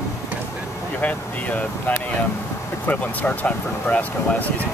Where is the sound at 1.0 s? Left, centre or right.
Left.